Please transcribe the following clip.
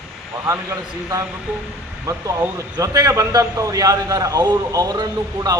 ವಾಹನಗಳು ಸೀಸ್ ಆಗಬೇಕು ಮತ್ತು ಅವ್ರ ಜೊತೆಗೆ ಬಂದಂಥವ್ರು ಯಾರಿದ್ದಾರೆ ಅವರನ್ನು ಕೂಡ.